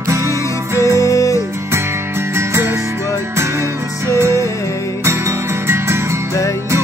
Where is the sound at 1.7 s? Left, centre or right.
Right.